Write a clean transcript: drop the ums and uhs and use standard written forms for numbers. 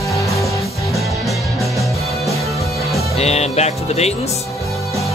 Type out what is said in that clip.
And back to the Daytons.